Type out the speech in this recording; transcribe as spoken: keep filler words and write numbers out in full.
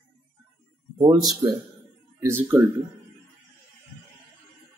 whole square is equal to.